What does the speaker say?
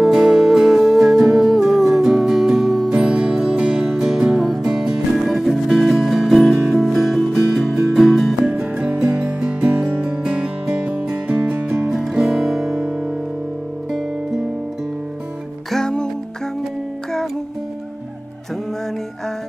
Kamu, kamu, kamu temani.